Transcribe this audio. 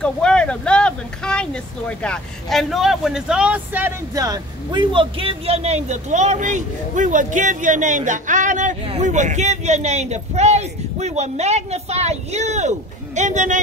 A word of love and kindness, Lord God. And Lord, when it's all said and done, we will give your name the glory. We will give your name the honor. We will give your name the praise. We will magnify you in the name.